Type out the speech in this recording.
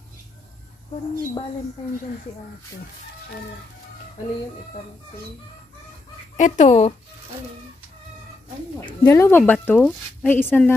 Parang may Valentine dyan si ate. Ano? Ano yun? Ito? Eto. Ano? Ano nga yun? Dalawa ba to? Ay, isa lang.